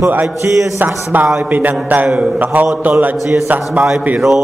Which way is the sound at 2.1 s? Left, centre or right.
Centre.